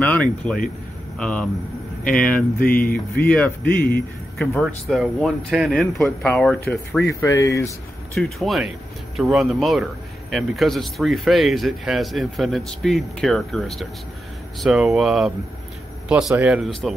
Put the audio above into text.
Mounting plate, and the VFD converts the 110 input power to three-phase 220 to run the motor. And because it's three-phase, it has infinite speed characteristics. So, plus I added this little